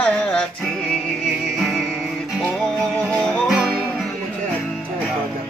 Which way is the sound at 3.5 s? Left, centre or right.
Centre.